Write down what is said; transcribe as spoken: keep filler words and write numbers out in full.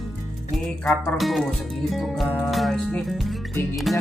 Ini cutter tuh segitu guys. Nih tingginya.